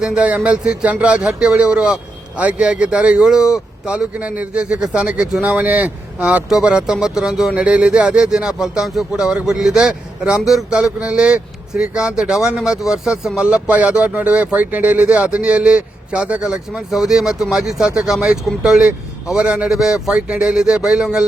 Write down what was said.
MLC Chandraraj Hattiholi ಅವರು ಆಯ್ಕೆಯಾಗಿದ್ದಾರೆ. 7 ತಾಲೂಕಿನ ನಿರ್ದೇಶಕ ಸ್ಥಾನಕ್ಕೆ ಚುನಾವಣೆ ಅಕ್ಟೋಬರ್ 19ರಂದು ನಡೆಯಲಿದೆ. ಅದೇ ದಿನ ಫಲಿತಾಂಶ ಕೂಡ ಹೊರಗೆ ಬರಲಿದೆ. ರಾಮದುರ್ಗ ತಾಲೂಕಿನಲ್ಲಿ ಶ್ರೀಕಾಂತ್ ಢವನ್ ಮತ್ತು ವರ್ಸಸ್ ಮಲ್ಲಪ್ಪ ಯಾದವಾಡ್ ನಡುವೆ ಫೈಟ್ ನಡೆಯಲಿದೆ. ಅಥಣಿಯಲ್ಲಿ ಶಾಸಕ ಲಕ್ಷ್ಮಣ್ ಸವದಿ ಮತ್ತು ಮಾಜಿ ಶಾಸಕ ಮಹೇಶ್ ಕುಮಟಳ್ಳಿ ಅವರ ನಡುವೆ ಫೈಟ್ ನಡೆಯಲಿದೆ. ಬೈಲಹೊಂಗಲ.